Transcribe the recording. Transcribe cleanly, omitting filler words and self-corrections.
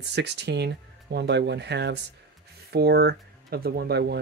16 1x1 halves, 4 of the 1x1